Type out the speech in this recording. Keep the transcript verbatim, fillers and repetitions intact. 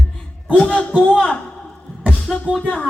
กูก็กลัว แล้วกูจะหา